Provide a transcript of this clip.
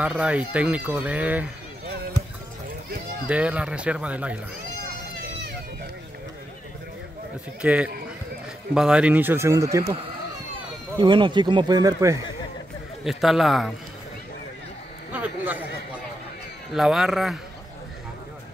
Barra y técnico de la reserva del Águila. Así que va a dar inicio el segundo tiempo. Y bueno, aquí como pueden ver, pues está la barra.